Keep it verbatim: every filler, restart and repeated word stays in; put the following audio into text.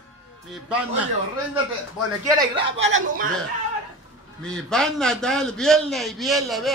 Mi pana. Oye, horrendo, bueno, quiere grábala nomás. Mi pana tal, biela y biela, ve.